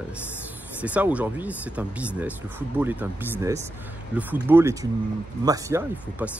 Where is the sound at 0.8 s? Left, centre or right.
Centre.